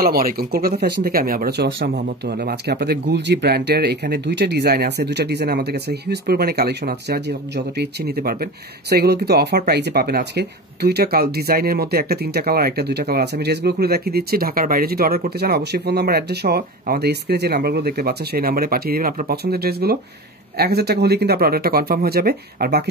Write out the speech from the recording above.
আসসালামু আলাইকুম, কলকাতা ফ্যাশন থেকে আমি আবারও চলে আসলাম মোহাম্মদ আলম। আজকে আপনাদের গুলজি ব্র্যান্ডের এখানে দুইটা ডিজাইন আছে, দুইটা ডিজাইন আমাদের কাছে হিউজ পরিমাণে কালেকশন আছে, যা যতটা ইচ্ছে নিতে পারবেন। সো এগুলো কিন্তু অফার প্রাইসে পাবেন আজকে। দুইটা ডিজাইনের মধ্যে একটা তিনটা কালার, একটা দুইটা কালার আছে। আমি ড্রেসগুলো খুলে দেখিয়ে দিচ্ছি। ঢাকার বাইরে যদি অর্ডার করতে চান অবশ্যই phone number, address সহ আমাদের স্ক্রিনে যে নাম্বারগুলো দেখতে পাচ্ছেন সেই নাম্বারে পাঠিয়ে দেবেন আপনার পছন্দের ড্রেসগুলো। 1000 টাকা হলেই কিন্তু আপনার অর্ডারটা কনফার্ম হয়ে যাবে। আর বাকি